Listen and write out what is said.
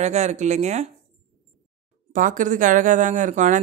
அழகாக இருக்கு இல்லைங்க? பார்க்குறதுக்கு அழகாக தாங்க இருக்கும். ஆனால்